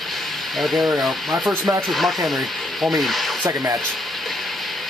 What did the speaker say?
Okay, there we go. My first match with Mark Henry. I mean, second match.